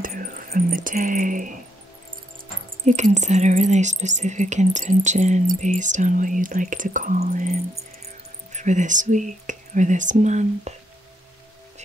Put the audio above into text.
Through from the day. You can set a really specific intention based on what you'd like to call in for this week or this month.